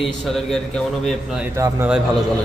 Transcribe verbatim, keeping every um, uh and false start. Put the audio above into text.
তেইশ সালের গাড়ি কেমন হবে আপনার এটা আপনারাই ভালো জানেন।